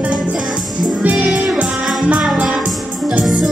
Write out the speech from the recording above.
Była mała, to.